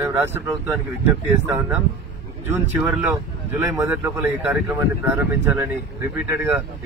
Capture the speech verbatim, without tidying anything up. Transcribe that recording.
మేము రాష్ట్ర ప్రభుత్వానికి విజ్ఞప్తి చేస్తా ఉన్నాం, జూన్ చివరిలో, జూలై మొదటి లోపల ఈ కార్యక్రమాన్ని ప్రారంభించాలని రిపీటెడ్ గా.